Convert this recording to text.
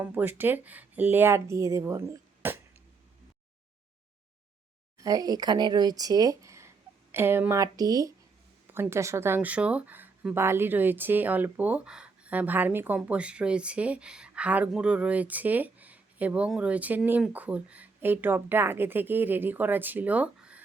কম্পোস্টের layer দিয়ে দেবো আমি। এখানে রয়েছে মাটি 50%, বালি রয়েছে অল্প, ভার্মি কম্পোস্ট রয়েছে, হাড় গুঁড়ো রয়েছে এবং রয়েছে নিমখোল। এই টবটা আগে থেকেই রেডি করা ছিল।